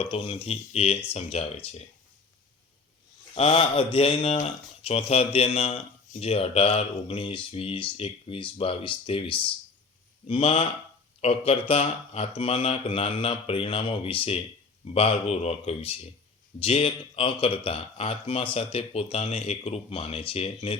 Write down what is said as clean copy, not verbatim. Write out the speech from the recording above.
પડતો નથી એ સમજાવે છે. આ અધ્યાયના, ચોથા અધ્યાયના જે 18, 19, 20, 21, 22, 23માં અકર્તા આત્માના જ્ઞાનના પરિણામો વિશે ભારપૂર્વક કહ્યું છે. જે અકર્તા આત્મા સાથે પોતાને એકરૂપ માને છે ને.